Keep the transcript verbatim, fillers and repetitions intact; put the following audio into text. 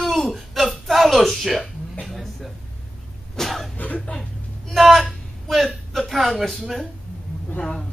The fellowship. Yes, sir. Not with the congressman.